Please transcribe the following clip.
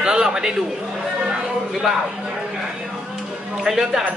แล้วเราไม่ได้ดู หรือเปล่า ให้เริ่มจากอัน